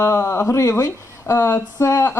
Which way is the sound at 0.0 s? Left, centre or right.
Left.